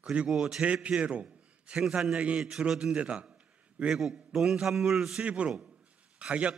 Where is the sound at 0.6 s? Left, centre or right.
Right.